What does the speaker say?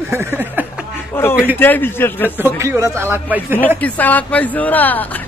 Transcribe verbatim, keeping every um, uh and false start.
ওরা ওইটাই বিশ্বাস করছে। তো কি ওরা চালাক পাইছে? মোক কি চালাক পাইছে ওরা?